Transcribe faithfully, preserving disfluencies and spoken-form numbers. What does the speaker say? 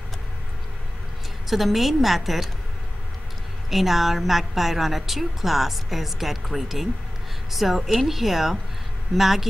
So the main method in our Magpie Runner two class is getGreeting. So in here, Maggie